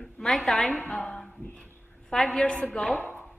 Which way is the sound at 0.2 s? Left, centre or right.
Centre.